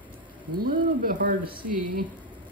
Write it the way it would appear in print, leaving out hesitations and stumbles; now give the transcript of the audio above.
A little bit hard to see.